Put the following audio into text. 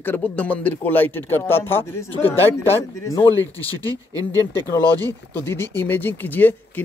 Buddha मंदिर को lighted करता था, क्योंकि that time no electricity, Indian technology. तो दीदी इमेजिंग कीजिए कि।